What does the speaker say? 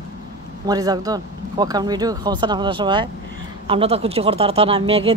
মরি যাক দন, what can we do? কওছাইন আপনারা সবাই। আমরা তো কিছু করতে পারতাম না, মেঘে।